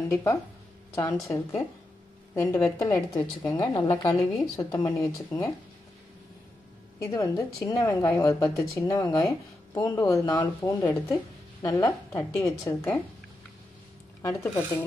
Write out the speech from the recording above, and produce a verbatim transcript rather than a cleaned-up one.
கண்டிப்பாக சான்ஸ் இருக்குது. ரெண்டு வெத்தலை எடுத்து வச்சுக்கோங்க. நல்லா கழுவி சுத்தம் பண்ணி வச்சுக்கோங்க. இது வந்து சின்ன வெங்காயம் ஒரு பத்து சின்ன வெங்காயம், பூண்டு ஒரு நாலு பூண்டு எடுத்து நல்லா தட்டி வச்சுருக்கேன். அடுத்து பார்த்திங்கன்னா.